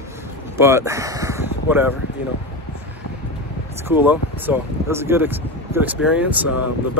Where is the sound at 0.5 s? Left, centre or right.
Centre.